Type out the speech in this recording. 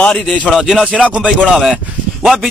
باہر ہی دے چھوڑا، جنہاں سرا کھمبا ہی کونا ہووے۔ وہ۔